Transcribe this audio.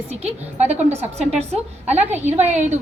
కి 11 sub centres, అలాగే 25.